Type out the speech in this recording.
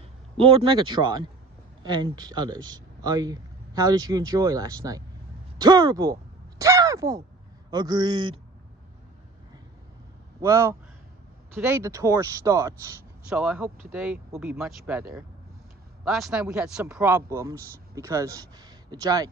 Lord Megatron and others, how did you enjoy last night? Terrible! Terrible! Agreed. Well, today the tour starts, so I hope today will be much better. Last night we had some problems because the giant